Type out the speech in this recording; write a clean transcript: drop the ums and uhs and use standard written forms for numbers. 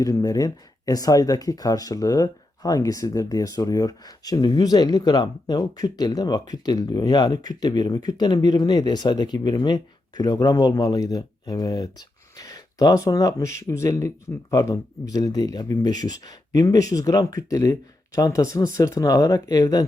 Birimlerin SI'daki karşılığı hangisidir diye soruyor. Şimdi 150 gram ne o? Kütleli değil mi? Bak kütleli diyor. Yani kütle birimi. Kütlenin birimi neydi? SI'daki birimi kilogram olmalıydı. Evet. Daha sonra ne yapmış? 150, pardon 150 değil ya, 1500. 1500 gram kütleli çantasını sırtına alarak evden